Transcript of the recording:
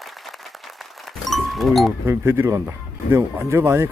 어휴, 배 들어간다. 근데 완전 많이.